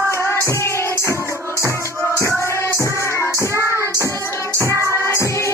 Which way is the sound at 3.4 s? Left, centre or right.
Right.